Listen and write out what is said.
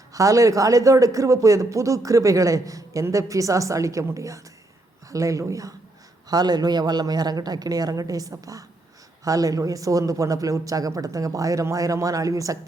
காலைதோட கிருபை, புது கிருபைகளை எந்த பிசாசு அழிக்க முடியாது. ஹல்லேலூயா, ஹல்லேலூயா. வல்லமை இறங்கட்டும், அக்கினி இறங்கட்டும் ஏசப்பா. ஹல்லேலூயா. சோர்ந்து போன பிள்ளை உற்சாகப்படுத்துங்க. ஆயிரம் ஆயிரமான அழிவு சக்தி.